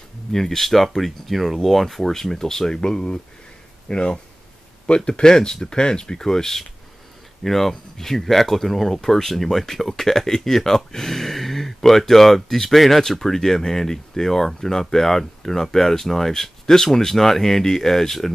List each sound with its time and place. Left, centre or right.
0.3 s speech: centre